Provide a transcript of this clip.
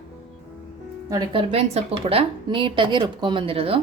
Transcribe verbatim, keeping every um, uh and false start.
ನೋಡಿ, ಕರ್ಬೇವಿನ ಸೊಪ್ಪು ಕೂಡ ನೀಟಾಗಿ ರುಬ್ಕೊಂಬಂದಿರೋದು.